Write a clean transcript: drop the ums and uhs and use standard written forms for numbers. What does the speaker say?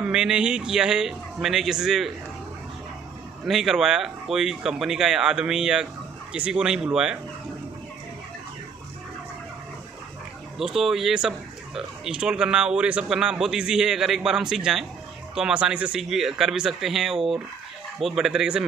मैंने ही किया है, मैंने किसी से नहीं करवाया, कोई कंपनी का आदमी या किसी को नहीं बुलवाया। दोस्तों ये सब इंस्टॉल करना और ये सब करना बहुत इजी है, अगर एक बार हम सीख जाएं तो हम आसानी से सीख भी कर भी सकते हैं और बहुत बड़े तरीके से।